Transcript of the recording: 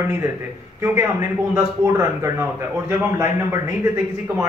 नहीं देते, क्योंकि हमने इनको on the spot run करना होता है। और जब हम लाइन नंबर नहीं देते किसी कमांड।